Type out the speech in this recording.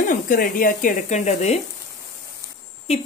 നമുക്ക് റെഡിയാക്കി എടുക്കേണ്ടത്.